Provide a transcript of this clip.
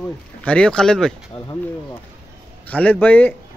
खैरियत खालिद भाई? अल्हम्दुलिल्लाह। खालिद भाई।